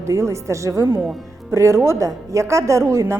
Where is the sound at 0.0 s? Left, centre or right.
Right.